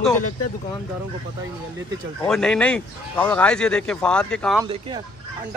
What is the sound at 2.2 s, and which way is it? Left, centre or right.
Speech, centre.